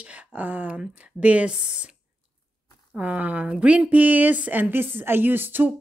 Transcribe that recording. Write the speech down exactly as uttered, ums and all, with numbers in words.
um, this uh, green peas, and this I use two.